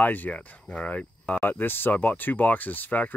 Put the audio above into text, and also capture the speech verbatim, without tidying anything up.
Yet. All right. Uh, this, so I bought two boxes, factory.